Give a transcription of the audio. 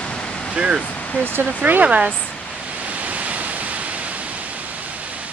Cheers. Here's to the three of us.